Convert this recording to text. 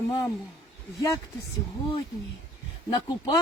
Мамо, як то сьогодні на.